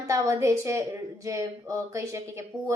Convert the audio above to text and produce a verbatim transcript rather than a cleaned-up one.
વધે છે, જે કહી શકીએ કે પુઅર.